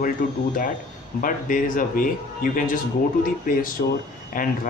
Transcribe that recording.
To do that, but there is a way. You can just go to the Play Store and